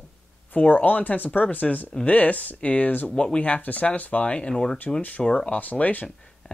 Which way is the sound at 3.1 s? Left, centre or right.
Left.